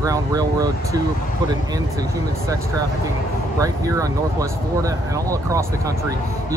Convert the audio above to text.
Railroad to put an end to human sex trafficking right here on Northwest Florida and all across the country.